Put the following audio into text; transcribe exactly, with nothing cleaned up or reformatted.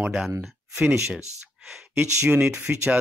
Modern finishes. Each unit features